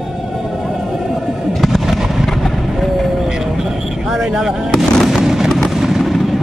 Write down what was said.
Ah, no hay nada.